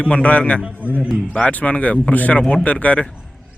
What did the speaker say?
பண்ணுறாருங்க. பேட்ஸ்மேனுக்கு ப்ரெஷரை போட்டு இருக்காரு.